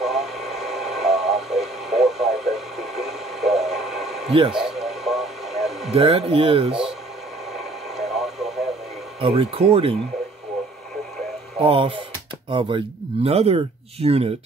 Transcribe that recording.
Yes, that is a recording off of another unit.